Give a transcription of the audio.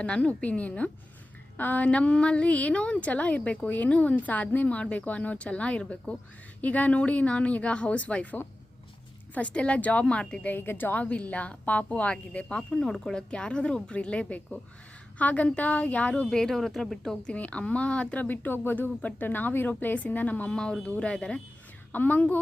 ನನ್ನ ಒಪಿನಿಯನ್ನು. ನಮ್ಮಲ್ಲಿ ಏನೋ ಒಂದು ಛಲ ಇರಬೇಕು, ಏನೋ ಒಂದು ಸಾಧನೆ ಮಾಡಬೇಕು ಅನ್ನೋ ಛಲ ಇರಬೇಕು. ಈಗ ನೋಡಿ, ನಾನು ಈಗ ಹೌಸ್ ವೈಫು. ಫಸ್ಟೆಲ್ಲ ಜಾಬ್ ಮಾಡ್ತಿದ್ದೆ, ಈಗ ಜಾಬ್ ಇಲ್ಲ, ಪಾಪು ಆಗಿದೆ. ಪಾಪು ನೋಡ್ಕೊಳ್ಳೋಕೆ ಯಾರಾದರೂ ಒಬ್ರು ಇರಲೇಬೇಕು. ಹಾಗಂತ ಯಾರು ಬೇರೆಯವ್ರ ಹತ್ರ ಬಿಟ್ಟು ಹೋಗ್ತೀನಿ, ಅಮ್ಮ ಹತ್ರ ಬಿಟ್ಟು ಹೋಗ್ಬೋದು. ಬಟ್ ನಾವಿರೋ ಪ್ಲೇಸಿಂದ ನಮ್ಮ ಅಮ್ಮ ಅವರು ದೂರ ಇದ್ದಾರೆ. ಅಮ್ಮಂಗೂ.